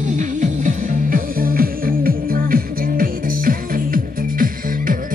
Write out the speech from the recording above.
偷偷地凝望着你的身影。